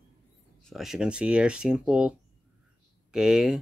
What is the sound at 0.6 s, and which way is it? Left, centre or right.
Speech, centre.